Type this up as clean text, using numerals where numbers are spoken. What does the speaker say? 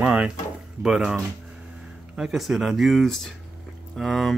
But like I said, I've used